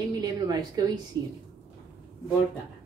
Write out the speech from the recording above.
Nem me lembro mais que eu ensino bordar.